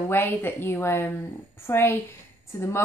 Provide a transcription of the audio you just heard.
The way that you pray to the